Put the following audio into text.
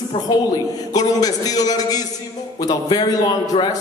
Super holy, Con un vestido larguísimo, with a very long dress.